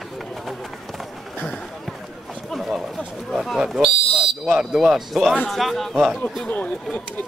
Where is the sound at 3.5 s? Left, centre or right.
Centre.